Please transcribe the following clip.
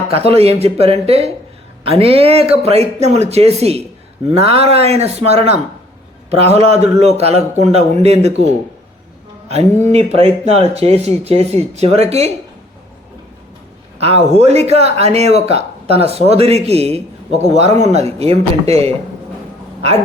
కథలో ఏం చెప్పారంటే, అనేక ప్రయత్నములు చేసి నారాయణ స్మరణం ప్రహ్లాదుడిలో కలగకుండా ఉండేందుకు అన్ని ప్రయత్నాలు చేసి చేసి చివరికి ఆ హోలిక అనే ఒక తన సోదరికి ఒక వరం ఉన్నది. ఏమిటంటే,